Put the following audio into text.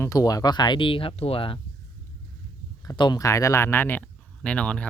ถั่วก็ขายดีครับ ถั่ว ข้าวต้มขายตลาดนัดเนี่ยแน่นอนครับ